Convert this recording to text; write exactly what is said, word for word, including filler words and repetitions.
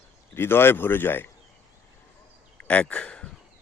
হৃদয় ভরে যায় এক।